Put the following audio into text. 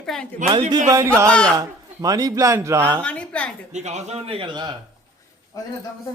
Multi point కాదురా, money plant రా. Money plant. నీకు అవసరం ఉన్నాయి కదా. వదిన దొంగతనం.